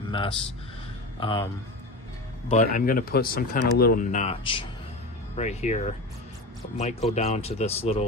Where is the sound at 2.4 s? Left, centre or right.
Centre.